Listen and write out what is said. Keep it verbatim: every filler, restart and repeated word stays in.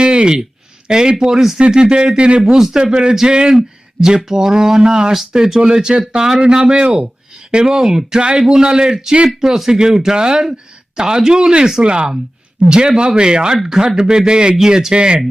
নেই। এই পরিস্থিতিতে তিনি বুঝতে পেরেছেন যে পরোয়ানা আসতে চলেছে তার নামেও, এবং ট্রাইব্যুনালের চিফ প্রসিকিউটর তাজুল ইসলাম যেভাবে আটঘাট বেঁধে এগিয়েছেন।